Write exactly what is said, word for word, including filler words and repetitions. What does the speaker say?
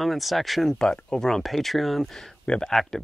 Comment section, but over on Patreon, we have active